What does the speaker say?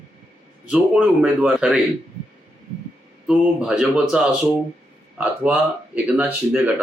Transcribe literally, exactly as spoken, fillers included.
जो कोणी उमेदवार ठरेल तो भाजपचा असो अथवा एकनाथ शिंदे गटा.